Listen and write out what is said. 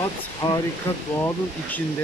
Harika doğanın içinde.